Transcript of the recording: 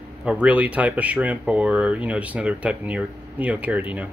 A really type of shrimp, or, you know, just another type of Neocaridina.